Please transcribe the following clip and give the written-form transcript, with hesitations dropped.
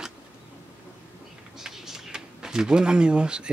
Y bueno amigos,